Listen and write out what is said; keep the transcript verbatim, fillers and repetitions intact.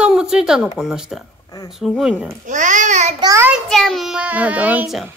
さんもついたの、こんなして。うん。すごいね。ママ、どんちゃんも。あ、どんちゃん。